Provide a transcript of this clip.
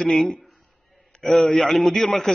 يعني مدير مركز.